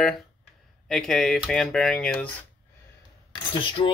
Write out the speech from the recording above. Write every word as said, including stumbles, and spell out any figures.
A K A fan bearing, is destroyed.